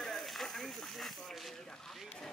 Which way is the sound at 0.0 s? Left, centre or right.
Centre.